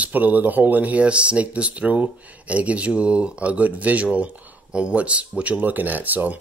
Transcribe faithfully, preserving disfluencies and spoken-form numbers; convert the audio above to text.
Just put a little hole in here, snake this through, and it gives you a good visual on what's what you're looking at. So.